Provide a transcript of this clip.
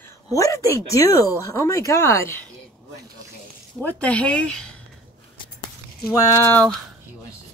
What did they do? Oh my God. It went okay. What the hey? Wow. He wants to.